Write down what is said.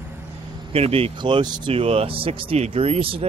Going to be close to 60 degrees today.